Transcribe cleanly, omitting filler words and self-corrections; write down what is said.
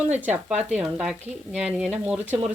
3 ചപ്പാത്തി ഉണ്ടാക്കി ഞാനിങ്ങനെ മുറിച്ച് മുറിച്ച്.